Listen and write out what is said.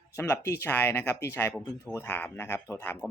สำหรับพี่ชายนะครับพี่ชายผมเพิ่งโทรถามนะครับโทรถามก็